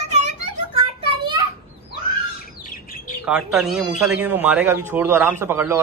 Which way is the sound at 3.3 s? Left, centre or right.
Centre.